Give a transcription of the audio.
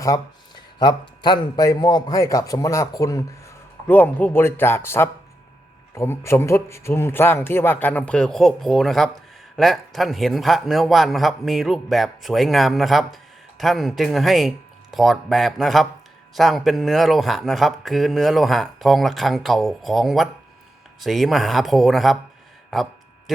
ครับ ครับท่านไปมอบให้กับสมนาคุณ ร่วมผู้บริจาคทรัพย์ สมทบทุนสร้างที่ว่าการอำเภอโคกโพนะครับ และท่านเห็นพระเนื้อว่านนะครับ มีรูปแบบสวยงามนะครับ ท่านจึงให้ถอดแบบนะครับ สร้างเป็นเนื้อโลหะนะครับ คือเนื้อโลหะทองระฆังเก่าของวัด ศรีมหาโพธิ์นะครับครับ